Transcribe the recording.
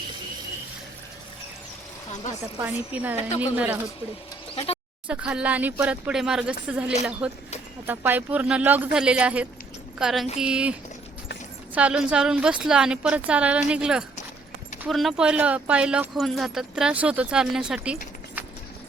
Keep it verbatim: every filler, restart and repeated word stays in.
आता पाणी पिणार आणि निघणार आहोत पुढे. असं खाल्ला आणि परत पुढे मार्गस्थ झालेलो आहोत. आता पाय पूर्ण लॉक झालेले आहेत, कारण की चालून चालून बसलं आणि परत चालायला निघलं, पूर्ण पहिलं पाय लॉक होऊन जातात, त्रास होतो चालण्यासाठी.